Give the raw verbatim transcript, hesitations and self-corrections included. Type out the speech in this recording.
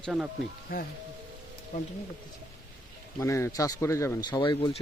চান আপনি? হ্যাঁ হ্যাঁ, কন্টিনিউ করতে চাই। মানে চাষ করে যাবেন, সবাই বলছে।